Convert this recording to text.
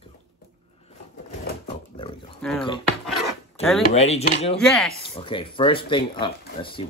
Oh, there we go. Okay. Are you ready, Juju? Yes. Okay, first thing up. Let's see.